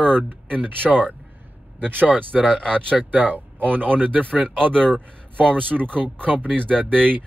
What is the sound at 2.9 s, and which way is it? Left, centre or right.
Speech, right.